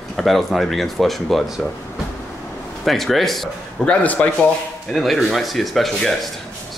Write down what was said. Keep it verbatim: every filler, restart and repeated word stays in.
Our battle's not even against flesh and blood, so. Thanks, Grace. We're grabbing the spike ball, and then later we might see a special guest.